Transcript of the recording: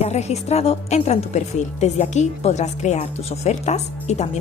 Has registrado, entra en tu perfil. Desde aquí podrás crear tus ofertas y también.